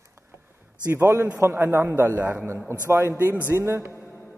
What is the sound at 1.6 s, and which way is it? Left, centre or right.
A man's voice, right.